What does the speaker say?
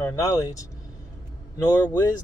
Nor knowledge, nor wisdom.